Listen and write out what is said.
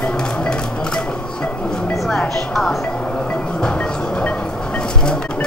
Slash off.